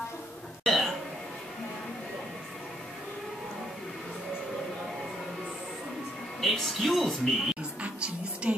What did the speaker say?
Excuse me. Is actually staying.